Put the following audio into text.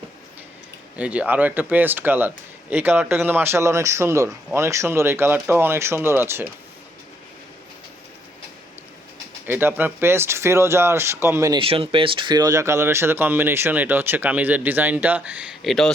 এই যে আরও একটা পেস্ট কালার, এই কালারটা কিন্তু মাশাআল্লাহ অনেক সুন্দর, অনেক সুন্দর। এই কালারটাও অনেক সুন্দর আছে। এটা আপনার পেস্ট ফিরোজার কম্বিনেশন, পেস্ট ফিরোজা কালারের সাথে কম্বিনেশন। এটা হচ্ছে কামিজের ডিজাইনটা, এটাও।